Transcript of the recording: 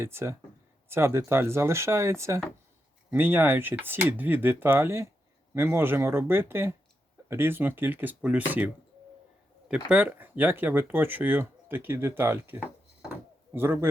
Ця деталь залишається. Міняючи ці дві деталі, ми можемо робити різну кількість полюсів. Тепер, як я виточую такі детальки? Зробив.